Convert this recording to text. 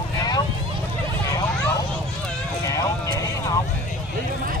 Kẹo chỉ hồng.